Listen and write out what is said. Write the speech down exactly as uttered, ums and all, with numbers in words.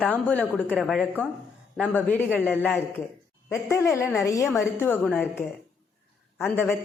தாம்பூலம் கொடுக்குற வழக்கம் நம்ம வீடுகள்ல எல்லாம் இருக்குது. வெத்தலையில் நிறைய மருத்துவ குணம் இருக்குது. அந்த வெ.